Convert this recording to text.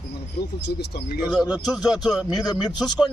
మనం ప్రూఫ్ చూపిస్తాం మీడియా. మీరు చూసుకోండి.